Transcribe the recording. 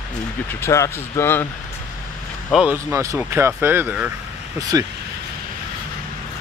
You get your taxes done. Oh, there's a nice little cafe there. Let's see.